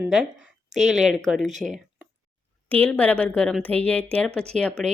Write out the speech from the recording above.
અંદર તેલ એડ કર્યું છે. તેલ બરાબર ગરમ થઈ જાય ત્યાર પછી આપણે